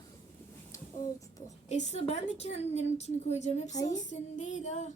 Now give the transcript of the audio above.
Oldu bu. Esra, ben de kendilerimkini koyacağım. Hepsi Hayır. senin değil ha.